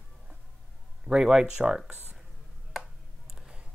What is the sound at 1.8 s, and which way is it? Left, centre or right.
Speech, right.